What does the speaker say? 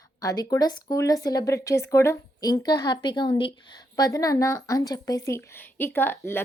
అది కూడా స్కూల్లో సెలబ్రేట్ చేసుకోవడం ఇంకా హ్యాపీగా ఉంది. పద నాన్న అని చెప్పేసి ఇక.